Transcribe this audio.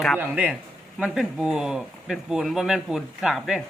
ครับ เบื้องเด้ มันเป็นปูนบ่แม่นปูนสาบเด้